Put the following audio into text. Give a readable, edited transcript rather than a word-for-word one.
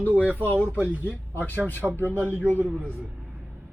UEFA Avrupa Ligi, akşam Şampiyonlar Ligi olur burası.